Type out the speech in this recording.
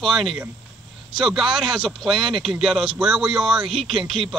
Finding him. So God has a plan. It can get us where we are. He can keep